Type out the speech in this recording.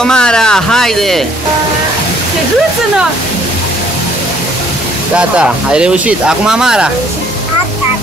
Mara, haide! Se hâțână! Gata, ai reușit. Acum Mara.